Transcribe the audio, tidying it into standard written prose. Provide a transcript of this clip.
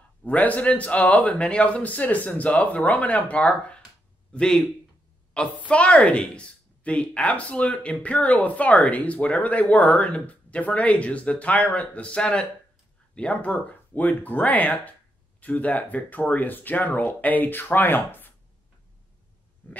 Residents of, and many of them citizens of, the Roman Empire, the authorities, the absolute imperial authorities, whatever they were in the different ages, the tyrant, the Senate, the emperor, would grant to that victorious general a triumph.